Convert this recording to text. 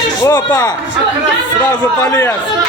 Опа! Сразу полез.